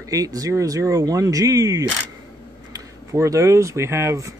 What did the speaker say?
8001G. For those, we have